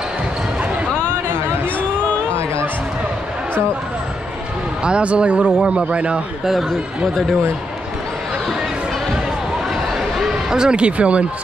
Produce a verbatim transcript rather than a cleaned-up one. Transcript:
Oh, they love you. All right, guys. So, uh, that was like a little warm up right now. That's what they're doing. I'm just gonna keep filming.